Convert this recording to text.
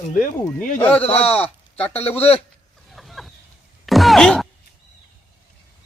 লেবু নিয়ে যান। দাদা, চারটা লেবু দে। কি?